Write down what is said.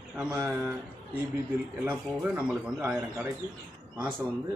நம்ம EB bill எல்லாம் போக நம்மளுக்கு வந்து 1000 கடைக்கு மாதம் வந்து.